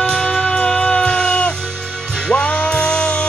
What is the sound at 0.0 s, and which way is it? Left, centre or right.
Music, centre.